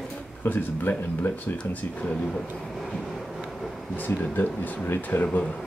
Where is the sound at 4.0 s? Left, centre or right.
Left.